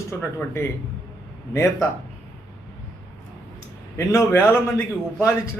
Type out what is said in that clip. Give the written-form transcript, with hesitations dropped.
ఉన్నటువంటి నేత, ఎన్నో వేల మందికి ఉపాధి ఇచ్చిన.